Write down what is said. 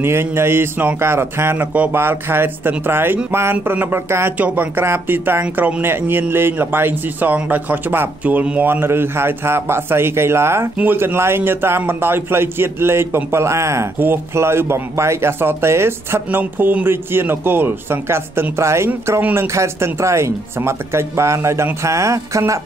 នាញនៃស្នងការដ្ឋាននគរបាលខេត្តស្ទឹងត្រែងបានប្រតិបត្តិការចុះបង្ក្រាបទីតាំងក្រុមអ្នកញៀនលេងល្បែងស៊ីសងដោយខុសច្បាប់ជួលមាន់ឬហៅថាបាក់សីកីឡាមួយកន្លែងនៅតាមបណ្ដោយផ្លូវជាតិលេខ 7A ហួសផ្លូវបំបែកអសតេស្ថិតក្នុងភូមិរាជានគរសង្កាត់ស្ទឹងត្រែងក្រុងនិងខេត្តស្ទឹងត្រែង។ សមត្ថកិច្ចបានឲ្យដឹងថាខណៈ